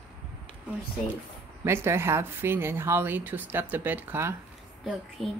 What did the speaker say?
Are safe. Master help Finn and Holly to stop the bad car. The queen.